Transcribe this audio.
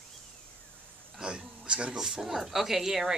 No, it's got to go forward. Okay, yeah, right.